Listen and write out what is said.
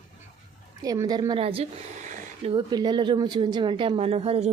యమధర్మరాజు నువ్వు పిల్లల రూము చూపించమంటే ఆ మనోహరి.